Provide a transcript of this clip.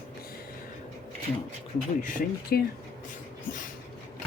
Так, вишеньки.